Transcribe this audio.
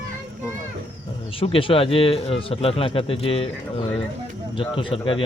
શું કહેશો, આજે સતલાસણા ખાતે જે જથ્થો સરકારી